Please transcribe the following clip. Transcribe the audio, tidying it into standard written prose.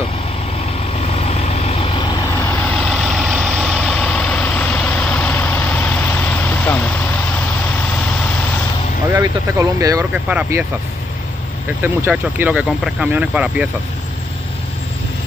Aquí estamos. No había visto este Columbia, yo creo que es para piezas. Este muchacho aquí lo que compra es camiones para piezas.